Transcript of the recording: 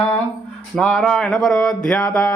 Narayana పరోధ్యాత.